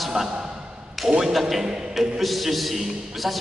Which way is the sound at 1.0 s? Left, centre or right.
Centre.